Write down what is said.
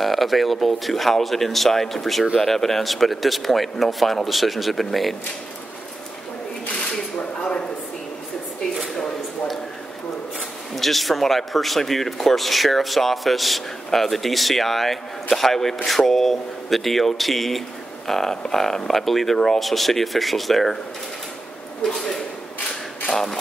Available to house it inside to preserve that evidence, but at this point, no final decisions have been made. What agencies were out at the scene? You said state authorities, what groups? Just from what I personally viewed, of course, the Sheriff's Office, the DCI, the Highway Patrol, the DOT. I believe there were also city officials there. Which city?